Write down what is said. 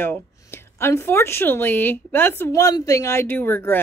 Unfortunately, that's one thing I do regret.